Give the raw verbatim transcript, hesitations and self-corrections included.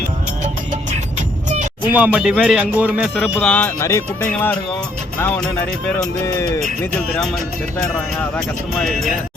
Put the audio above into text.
கூமாம்பட்டி மாரி எங்கள் ஊருமே சிறப்பு தான். நிறைய குட்டைங்கள்லாம் இருக்கும். நான் ஒன்று நிறைய பேர் வந்து நீச்சல் தெரியாமல் செத்தாயிடுறாங்க. அதான் கஷ்டமாக இருக்குது.